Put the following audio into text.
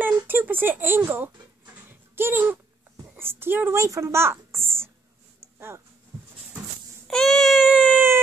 2% angle. Getting steered away from box. Oh.